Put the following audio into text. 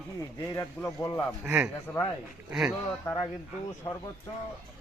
কি যে রেটগুলো বললাম, ঠিক আছে ভাই, এগুলো তারা কিন্তু সর্বোচ্চ।